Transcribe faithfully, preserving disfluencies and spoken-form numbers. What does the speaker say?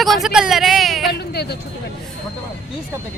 कौन सा कलर है? बलून दे दो, छोटे वाले. तीस का.